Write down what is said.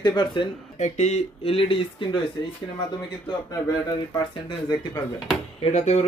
দেখতে পাচ্ছেন একটি এলইডি স্ক্রিন রয়েছে, এই স্ক্রিনের মাধ্যমে কিন্তু আপনার ব্যাটারির পার্সেন্টেজ দেখতে পারবেন। এটাতেও।